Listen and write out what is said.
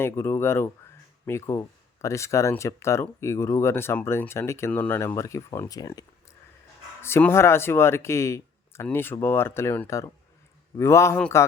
ఈ గురువుగారు మీకు పరిష్కారం చెప్తారు. ఈ గురువుగారిని సంప్రదించండి. కింద ఉన్న నెంబర్కి ఫోన్ చేయండి. సింహరాశి వారికి అన్ని శుభవార్తలే వింటారు. వివాహం.